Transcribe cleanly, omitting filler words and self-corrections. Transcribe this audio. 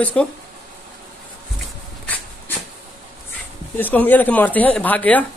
इसको हम ये लेके मारते हैं, भाग गया।